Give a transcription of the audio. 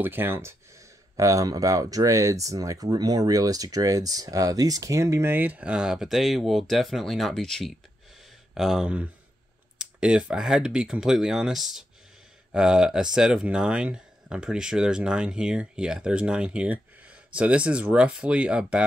Account about dreads and like more realistic dreads. These can be made, but they will definitely not be cheap. If I had to be completely honest, a set of 9, I'm pretty sure there's 9 here. Yeah, there's 9 here. So this is roughly about